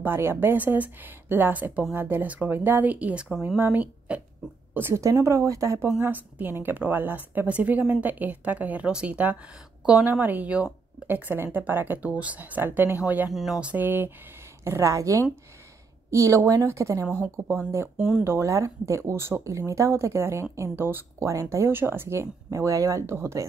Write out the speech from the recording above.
Varias veces las esponjas del Scrubbing Daddy y Scrubbing Mommy. Si usted no probó estas esponjas, tienen que probarlas. Específicamente esta que es rosita con amarillo, excelente para que tus sartenes joyas no se rayen. Y lo bueno es que tenemos un cupón de $1 de uso ilimitado. Te quedarían en $2.48, así que me voy a llevar dos o tres.